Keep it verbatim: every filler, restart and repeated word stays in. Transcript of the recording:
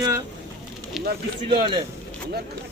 Ya. Bunlar Bir sülale. Bunlar.